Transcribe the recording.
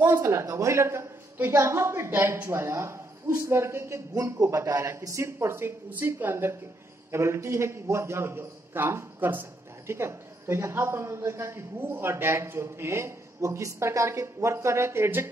कौन सा लड़का? वही लड़का। तो यहाँ पे डैट जो आया उस लड़के के गुण को बता रहा है कि सिर्फ और सिर्फ उसी के अंदर के एबिलिटी है कि वह यह काम कर सकता है, ठीक है। तो यहाँ पर हमने देखा कि हु और डैट जो थे वो किस प्रकार के वर्क कर रहे थे, एडजेक्टिव।